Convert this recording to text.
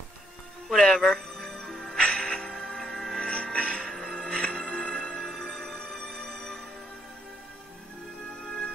Whatever.